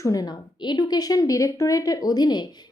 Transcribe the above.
শুনে নাও। এডুকেশন ডিরেক্টরেটের অধীনে।